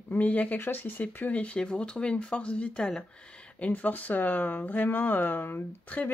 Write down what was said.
Mais il y a quelque chose qui s'est purifié. Vous retrouvez une force vitale, une force vraiment très